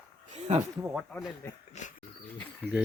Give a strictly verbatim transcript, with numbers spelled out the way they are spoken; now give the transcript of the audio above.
ഫോട്ടോയിലല്ലേ.